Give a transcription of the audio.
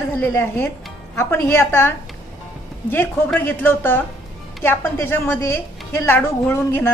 झालेले आहेत. आपण हे आता जे खोबरं घेतलं होतं ते आपण त्याच्यामध्ये हे लाडू घोळून घेणार.